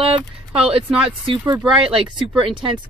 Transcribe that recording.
Love how it's not super bright, like super intense